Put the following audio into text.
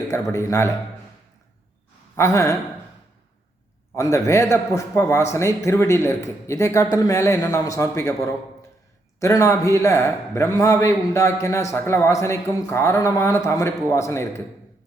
இருக்கிறபடியினால. ஆக அந்த வேத புஷ்ப வாசனை திருவடியில் இருக்குது. இதை காட்டிலும் மேலே என்ன நாம் சமர்ப்பிக்க போகிறோம்? திருநாபியில் பிரம்மாவை உண்டாக்கின சகல வாசனைக்கும் காரணமான தாமரைப்பூ வாசனை இருக்குது.